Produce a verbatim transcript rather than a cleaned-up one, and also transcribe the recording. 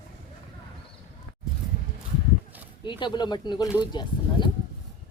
ఈ టబ్లో మట్టిని కూడా లూజ్ చేస్తున్నాను.